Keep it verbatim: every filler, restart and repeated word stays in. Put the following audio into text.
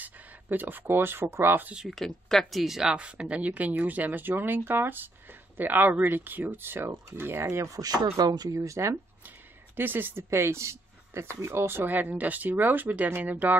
But of course for crafters you can cut these off and then you can use them as journaling cards. They are really cute, so yeah, I am for sure going to use them. This is the page that we also had in Dusty Rose, but then in a dark.